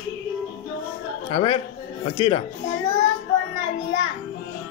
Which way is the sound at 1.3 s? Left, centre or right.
Left.